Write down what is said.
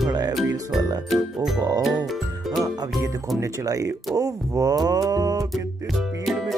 खड़ा है व्हील्स वाला। ओ वाह, हाँ अब ये देखो हमने चलाई। ओ वाह, कितने स्पीड में।